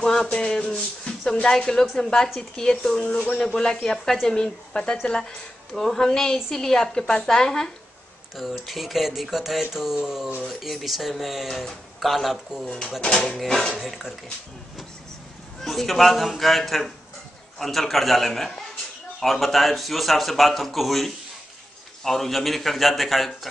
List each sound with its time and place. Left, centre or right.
0.0 s a woman's voice: centre
8.4 s speech: centre
13.0 s a woman's voice: centre
15.6 s speech: centre